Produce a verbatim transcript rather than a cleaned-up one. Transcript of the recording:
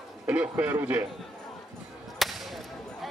Легкое орудие.